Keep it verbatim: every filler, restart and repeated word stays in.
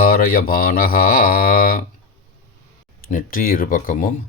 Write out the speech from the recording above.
தாரயமானஹ. நெற்றி இரு பக்கமும்.